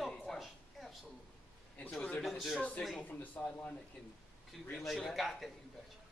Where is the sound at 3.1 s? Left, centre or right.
Left.